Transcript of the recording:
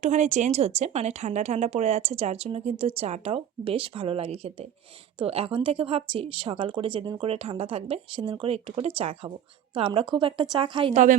একটুখানি চেঞ্জ হচ্ছে, মানে ঠান্ডা ঠান্ডা পড়ে যাচ্ছে, যার জন্য কিন্তু চাটাও বেশ ভালো লাগে খেতে। তো এখন থেকে ভাবছি সকাল করে যেদিন করে ঠান্ডা থাকবে সেদিন করে একটু করে চা খাবো। তো আমরা খুব একটা চা খাই না, তবে।